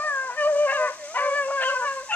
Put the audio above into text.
(no speech)